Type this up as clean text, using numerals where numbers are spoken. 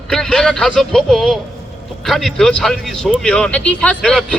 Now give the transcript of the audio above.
그럼 내가 가서 보고 북한이 더 살기 좋으면 And these 내가 husbands.